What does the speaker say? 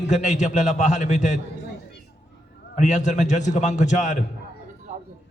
कन्या इथे आपल्याला पाहायला मिळते. आणि याच दरम्यान जर्सी क्रमांक 4.